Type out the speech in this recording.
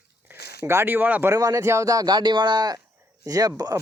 ગાડીવાળા ભરવા નથી આવતા. ગાડીવાળા જે.